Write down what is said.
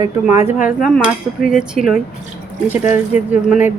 একটু মাছ ভাজলাম, মাছ তো ফ্রিজে ছিলই, সেটা যে মানে।